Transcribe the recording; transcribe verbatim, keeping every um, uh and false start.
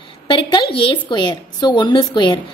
பெருக்கல் ஏ square, so ஒன்று square.